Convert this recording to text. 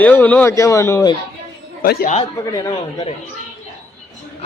એવું ન કહેવાનું હોય, પછી હાથ પકડે ને આમ કરે.